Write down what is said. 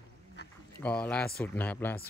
ก็ล่าสุดนะครับล่าสุด